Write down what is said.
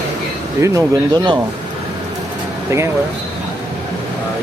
Yun oh, ganda na oh. Tingin ko.